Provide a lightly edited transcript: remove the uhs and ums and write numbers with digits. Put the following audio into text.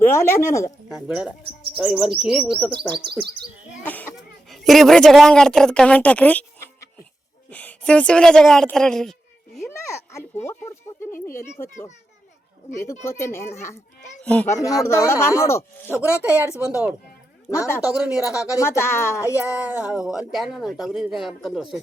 ಬೀಳಲ್ಲ ನಿನಗ. ಬಿಡಲ್ಲ, ಒಂದು ಕಿವಿ ಬೀಳ್ತದ ಸಾಕು. ಇವ್ರಿಬ್ರು ಜಗಳ ಹಂಗ ಆಡ್ತಾರದ ಕಮೆಂಟ್ ಹಾಕ್ರಿ. ಸುಮ್ ಸುಮ್ಮನೆ ಜಗಳ ಆಡ್ತಾರ ನೋಡ್ರಿ. ಇಲ್ಲ, ಅಲ್ಲಿ ಹೂವು ಕೊಡಿಸ್ಕೋತೀನಿ. ನೀನು ಎಲ್ಲಿಗೆ ಹೋತಿ ಹೇಳು? ಇದಕ್ಕೆ ಹೋತೇನೆ ಹೊರ ನೋಡ್ದವಳ ಬಾ ನೋಡು. ತೊಗರೆ ಕೈ ಆಡಿಸಿ ಬಂದವಳು. ನಾನು ತೊಗರಿ ನೀರಾಗ ಹಾಕೋದು. ಅಯ್ಯ ಅಂತ ನಾನು ತೊಗರಿ ನೀರಾಗ ಹಾಕಂದ್ರು.